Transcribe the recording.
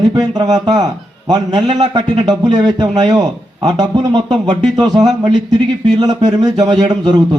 చనిపోయిన తర్వాత వాళ్ళు నెల నెలా కట్టిన డబ్బులు ఏవైతే ఉన్నాయో ఆ డబ్బులు మొత్తం వడ్డీతో సహా మళ్ళీ తిరిగి పిల్లల పేరు మీద జమ చేయడం జరుగుతుంది.